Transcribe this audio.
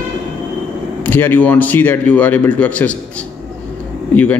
Here you won't see that you are able to access. You can.